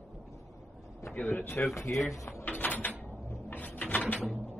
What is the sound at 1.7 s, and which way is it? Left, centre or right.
Speech, left.